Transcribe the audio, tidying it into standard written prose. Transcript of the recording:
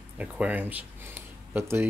aquariums. But the